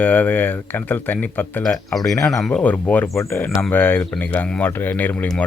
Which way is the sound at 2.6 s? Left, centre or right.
Left.